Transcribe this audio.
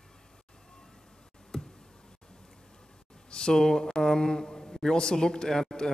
So we also looked at